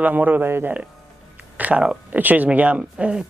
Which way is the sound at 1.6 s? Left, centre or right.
Right.